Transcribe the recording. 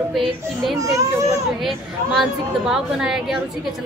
रुपए की लेन देन के ऊपर जो है मानसिक दबाव बनाया गया और उसी के चलते।